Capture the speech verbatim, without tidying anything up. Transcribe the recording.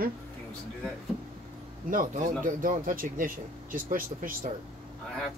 Think we should do that? No, don't no- don't touch ignition. Just push the push start. I have.